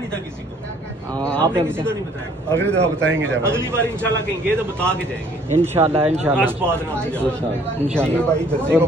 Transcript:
नहीं था किसी को। हाँ, आपने किसी को नहीं बताया। अगली दफा बताएंगे जब। अगली बार इंशाल्लाह कहेंगे तो बता के जाएंगे। इंशाल्लाह इंशाल्लाह। इंशाल्लाह। भाई।